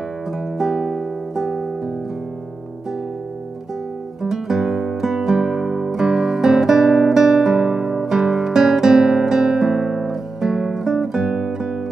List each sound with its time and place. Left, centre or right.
0.6 s music: centre
4.2 s guitar: centre